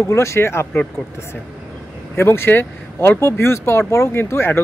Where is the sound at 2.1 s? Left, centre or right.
Left.